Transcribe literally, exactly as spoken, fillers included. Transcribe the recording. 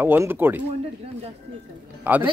ಒಂದು ಕೊಡಿ ಅದು.